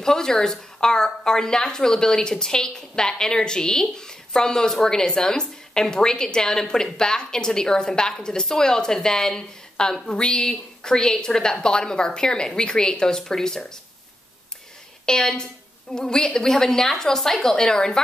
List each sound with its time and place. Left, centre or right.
0.0 s a woman's voice: centre
15.0 s a woman's voice: centre